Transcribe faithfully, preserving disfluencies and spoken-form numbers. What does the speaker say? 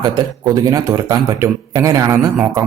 കൊതുകിനെ തുരത്താൻ പറ്റും. എങ്ങനെയാണെന്ന് നോക്കാം.